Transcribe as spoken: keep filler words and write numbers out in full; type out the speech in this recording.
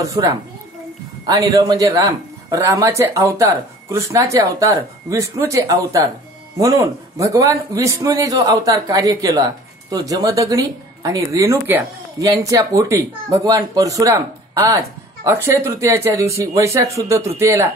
परशुराम आणि र म्हणजे राम, रामाचे अवतार, कृष्णाचे अवतार, विष्णूचे अवतार. म्हणून भगवान विष्णूने जो अवतार कार्य केला तो जमदग्नी आणि रेणुक्या यांच्या पोटी भगवान परशुराम आज अक्षय तृतीयाच्या दिवशी वैशाख शुद्ध तृतीयेला.